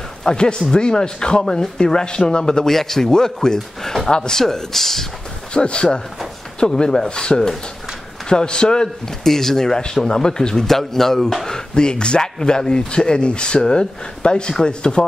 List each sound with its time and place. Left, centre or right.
0.2 s speech: left
2.6 s a man's voice: centre
5.5 s speech: left
9.2 s a man's voice: centre
10.7 s a man's voice: centre
11.4 s speech: left